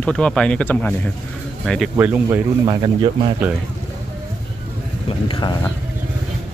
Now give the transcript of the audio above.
ทั่วๆไปนี่ก็จะมาเนี่ยครับไหนเด็กวัยรุ่นมากันเยอะมากเลย ร้านค้า